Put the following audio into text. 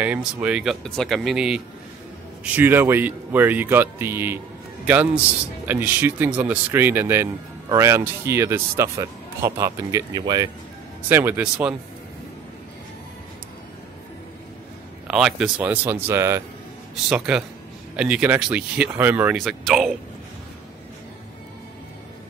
Games where you got, it's like a mini shooter where you got the guns and you shoot things on the screen, and then around here there's stuff that pop up and get in your way. Same with this one. I like this one. This one's soccer, and you can actually hit Homer and he's like, oh!